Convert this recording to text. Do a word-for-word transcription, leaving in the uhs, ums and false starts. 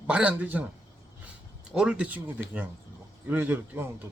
말이 안 되잖아. 어릴 때 친구들 그냥 막 이래저래 뛰어놀던.